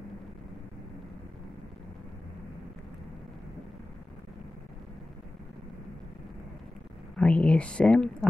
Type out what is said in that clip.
ISM.